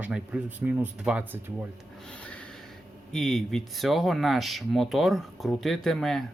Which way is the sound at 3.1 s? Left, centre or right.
Centre.